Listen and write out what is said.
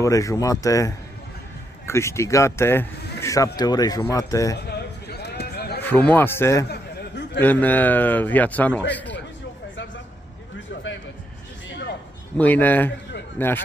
Ore jumate câștigate, 7 ore jumate frumoase în viața noastră. Mâine ne așteaptă.